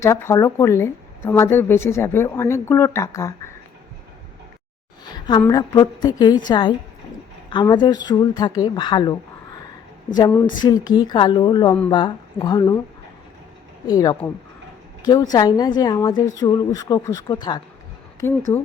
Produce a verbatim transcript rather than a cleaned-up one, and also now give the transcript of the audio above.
এটা ফলো করলে তোমাদের বেঁচে যাবে অনেকগুলো টাকা। আমরা প্রত্যেকেই চাই আমাদের চুল থাকে ভালো, যেমন সিল্কি, কালো, লম্বা, ঘন, এইরকম। কেউ চায় না যে আমাদের চুল উস্কো খুস্কো থাক, কিন্তু।